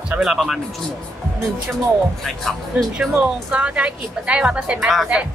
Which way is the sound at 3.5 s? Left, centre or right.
Centre.